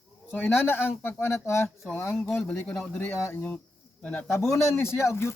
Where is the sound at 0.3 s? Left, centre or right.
Left.